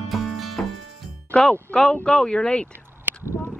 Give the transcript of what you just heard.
Go, go, go, you're late.